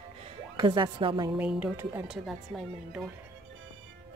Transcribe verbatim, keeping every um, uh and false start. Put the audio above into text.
'Cause that's not my main door to enter, that's my main door.